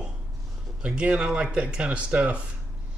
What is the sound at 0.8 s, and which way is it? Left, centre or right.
Speech, centre.